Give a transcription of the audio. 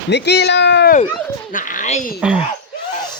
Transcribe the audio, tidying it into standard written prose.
Nikilo. Nai.